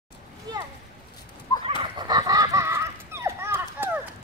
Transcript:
Yeah.